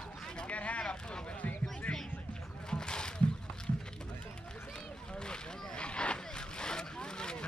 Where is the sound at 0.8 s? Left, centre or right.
Left.